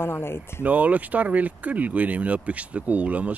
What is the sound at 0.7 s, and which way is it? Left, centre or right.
Speech, centre.